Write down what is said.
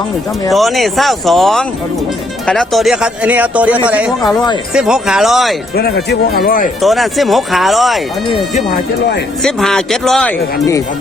ตัวนี้22 คันเอาตัวเดียวครับ อันนี้เอาตัวเดียวเท่าไหร่ 16 500 16 500 ตัวนั้นก็ 16 500 ตัวนั้น 16 500 อันนี้ 15 700 15 700 นี่